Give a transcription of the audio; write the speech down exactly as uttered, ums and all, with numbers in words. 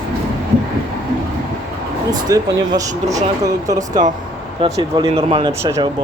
Pusty, ponieważ drużyna konduktorska raczej woli normalny przedział, bo